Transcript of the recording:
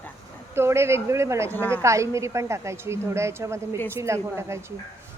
थोडे वेगवेगळे बनवायचे, म्हणजे काळी मिरी पण टाकायची, थोड्या याच्यामध्ये मिरची लागून टाकायची.